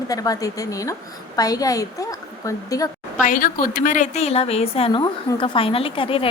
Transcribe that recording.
తర్వాత అయితే నేను పైగా అయితే కొద్దిగా పైగా కొత్తిమీర అయితే ఇలా వేసాను. ఇంకా ఫైనల్లీ కర్రీ.